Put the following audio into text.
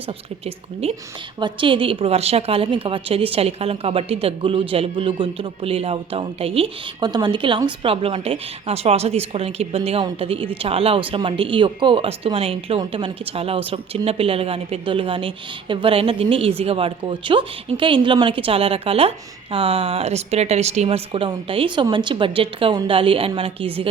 Subscribe చేసుకోండి. వచ్చేది ఇప్పుడు వర్షాకాలం, ఇంకా వచ్చేది చలికాలం కాబట్టి దగ్గులు, జలుబులు, గొంతు నొప్పులు ఇలా అవుతూ ఉంటాయి. కొంతమందికి లంగ్స్ ప్రాబ్లం అంటే శ్వాస తీసుకోవడానికి ఇబ్బందిగా ఉంటుంది. ఇది చాలా అవసరం అండి. ఈ ఒక్క వస్తువు మన ఇంట్లో ఉంటే మనకి చాలా అవసరం. చిన్న పిల్లలు కానీ పెద్దోళ్ళు కానీ ఎవరైనా దీన్ని ఈజీగా వాడుకోవచ్చు. ఇంకా ఇందులో మనకి చాలా రకాల రెస్పిరేటరీ స్టీమర్స్ కూడా ఉంటాయి. సో మంచి బడ్జెట్గా ఉండాలి అండ్ మనకి ఈజీగా.